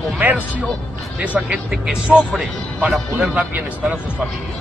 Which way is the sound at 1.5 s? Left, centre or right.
Centre.